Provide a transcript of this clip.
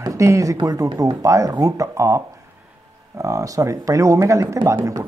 T is equal to 2 pi root of, sorry, पहले omega लिखते हैं, बाद में पुट।